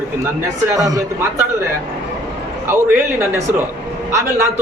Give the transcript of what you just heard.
ನನ್ನ ಹೆಸರು ಯಾರಾದ್ರೂ ಎತ್ತಿ ಮಾತಾಡಿದ್ರೆ ಅವ್ರು ಹೇಳಿ ನನ್ನ ಹೆಸರು, ಆಮೇಲೆ ನಾನು.